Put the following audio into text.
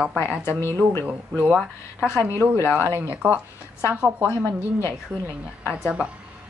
ต่อไปอาจจะมีลูกหรือว่าถ้าใครมีลูกอยู่แล้วอะไรเงี้ยก็สร้างครอบครัวให้มันยิ่งใหญ่ขึ้นอะไรเงี้ยอาจจะแบบ